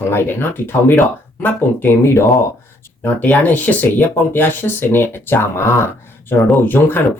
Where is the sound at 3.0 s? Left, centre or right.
Left.